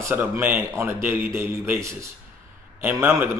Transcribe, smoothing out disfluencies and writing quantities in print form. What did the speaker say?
Set up man on a daily, daily basis. And remember, the